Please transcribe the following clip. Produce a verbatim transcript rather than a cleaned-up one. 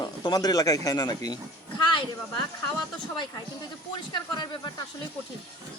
তোমাদের এলাকায় খায় না নাকি? খায় রে বাবা, খাওয়া তো সবাই খায়, কিন্তু এই যে পরিষ্কার করার ব্যাপারটা আসলে কঠিন।